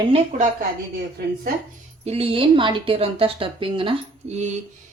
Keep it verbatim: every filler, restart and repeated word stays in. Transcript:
ಎಣ್ಣೆ ಕೂಡ ಕಾದಿದೆ ಫ್ರೆಂಡ್ಸ್. ಇಲ್ಲಿ ಏನು ಮಾಡಿಟ್ಟಿರೋಂಥ ಸ್ಟಫಿಂಗ್ನ ಈ.